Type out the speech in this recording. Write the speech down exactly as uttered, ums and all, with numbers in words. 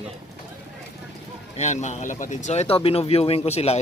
Ayan mga kalapatid. So ito, bino-viewing ko sila.